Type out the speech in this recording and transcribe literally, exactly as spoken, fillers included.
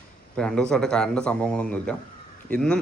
ഇപ്പോൾ രണ്ട് ദിവസമായിട്ട് കറണ്ട് സംഭവങ്ങളൊന്നുമില്ല. ഇന്നും.